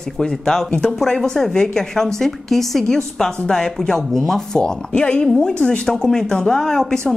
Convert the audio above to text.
e coisa e tal. Então por aí você vê que a Xiaomi sempre quis seguir os passos da Apple de alguma forma. E aí muitos estão comentando, ah, é opcional